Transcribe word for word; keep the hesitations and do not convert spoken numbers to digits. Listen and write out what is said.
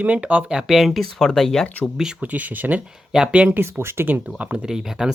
Of apprentice for the year চব্বিশ পঁচিশ সেশনের অ্যাপ্রেন্টিস পোস্টে কিন্তু আপনাদের এই ভ্যাকান্সি।